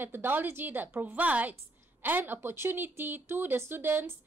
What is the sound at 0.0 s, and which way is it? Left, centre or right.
A woman's voice, right.